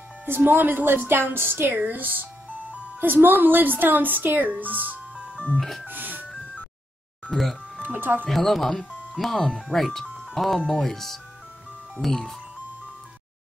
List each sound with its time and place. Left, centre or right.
0.2 s speech: right
1.8 s speech: right
5.1 s music: centre
5.6 s speech: centre
5.9 s music: right
7.2 s speech: centre
7.8 s speech: right
8.3 s speech: centre